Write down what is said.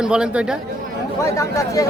বলেন তো এটা। ভাই, দাম চাচ্ছি।